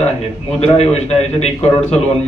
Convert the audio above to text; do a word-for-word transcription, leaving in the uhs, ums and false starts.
आहेत. मुद्रा योजना, याच्यात एक करोडचं लोन.